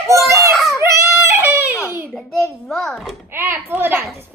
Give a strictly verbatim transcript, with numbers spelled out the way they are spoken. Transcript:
Sprayed! I did one. Ah, pull it out. Just.